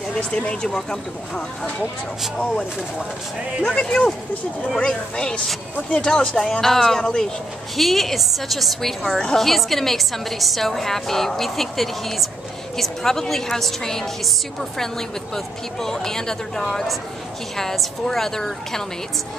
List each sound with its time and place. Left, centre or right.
0.1 s a woman's voice: centre
3.8 s a woman's voice: centre
7.7 s a woman's voice: centre